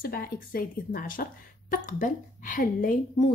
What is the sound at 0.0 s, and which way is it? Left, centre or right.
A woman's voice, left.